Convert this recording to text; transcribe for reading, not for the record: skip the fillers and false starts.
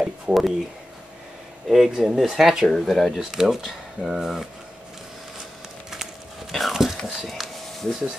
40 eggs in this hatcher that I just built. Now, let's see. This is